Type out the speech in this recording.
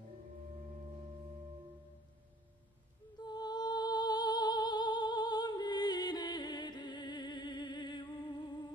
Domine.